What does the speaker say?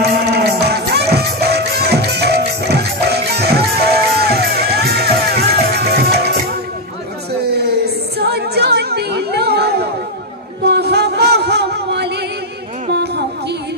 ସଜନୀ ଲୋ, ମହ ମହ ମଲି ମହକି।